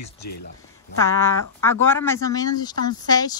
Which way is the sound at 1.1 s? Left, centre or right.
Centre.